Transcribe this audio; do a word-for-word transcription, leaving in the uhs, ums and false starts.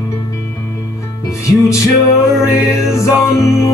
The future is un.